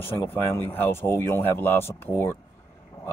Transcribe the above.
Single family household, you don't have a lot of support.